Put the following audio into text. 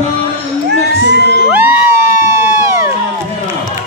Mexico, Montana.